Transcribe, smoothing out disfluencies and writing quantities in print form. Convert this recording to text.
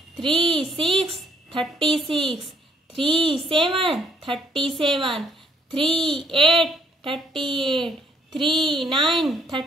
3 6 36, 3 7 37, 3 8 38, 3 9.